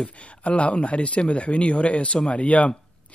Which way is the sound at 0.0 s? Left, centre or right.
Left.